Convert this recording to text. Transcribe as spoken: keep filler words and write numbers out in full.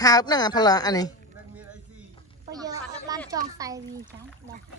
ហើបហ្នឹងអាផលអានេះ បើយើងអត់បានចងខ្សែវាចឹង។